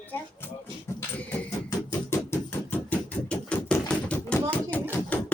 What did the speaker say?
Bunlar kimin?